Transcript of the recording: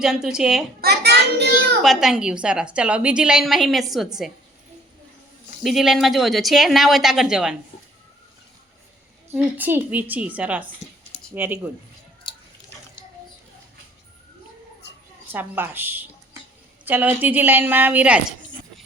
જંતુ છે? પતંગિયું. સરસ. ચલો, બીજી લાઈનમાં હિમેશ શોધશે. બીજી લાઈનમાં જુઓ, જો છે, ના હોય તો આગળ જવાનું. વીછી. વીછી, સરસ, વેરી ગુડ, શાબાશ. ચલો, હવે ત્રીજી લાઈનમાં વિરાજ.